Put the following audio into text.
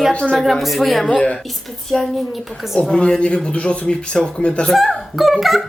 Ja to nagram po swojemu i specjalnie nie pokazywałam. Ogólnie ja nie wiem, bo dużo osób mi pisało w komentarzach.